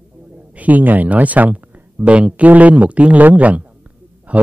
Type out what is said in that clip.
Khi Ngài nói xong, bèn kêu lên một tiếng lớn rằng: Hỡi.